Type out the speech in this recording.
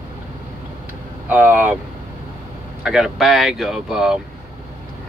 I got a bag of